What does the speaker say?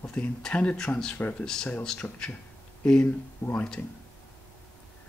of the intended transfer of its sales structure in writing.